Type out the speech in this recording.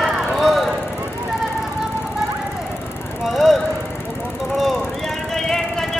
বন্ধ করো।